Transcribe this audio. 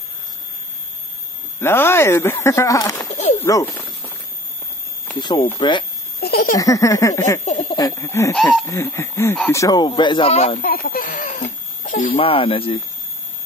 Lah itu. Loh. Disobek. Disobek sampean. Gimana sih?